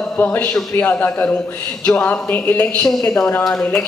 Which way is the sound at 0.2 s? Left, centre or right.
Left.